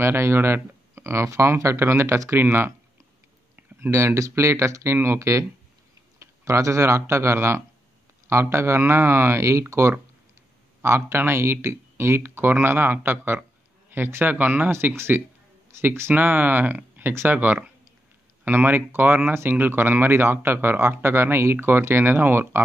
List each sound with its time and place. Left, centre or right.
0.0 s speech: right
3.9 s speech: right
15.0 s speech: right